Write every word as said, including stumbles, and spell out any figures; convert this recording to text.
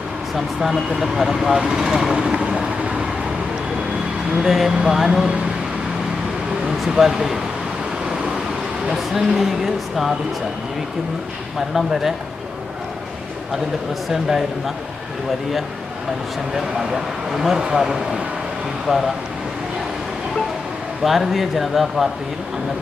സംസ്ഥാനത്തിന്റെ പല ഭാഗത്തും വന്നുകൊണ്ടിരിക്കുന്നത്. ഇവിടെ പാനൂർ മുനിസിപ്പാലിറ്റിയിൽ മുസ്ലിം ലീഗ് സ്ഥാപിച്ച, ജീവിക്കുന്ന മരണം വരെ അതിന്റെ പ്രസിഡന്റായിരുന്ന ഒരു വലിയ മനുഷ്യന്റെ മകൻ ഉമർ ഫാറൂഖി കീഴ്പ്പാറ ഭാരതീയ ജനതാ പാർട്ടിയിൽ അംഗത്വം.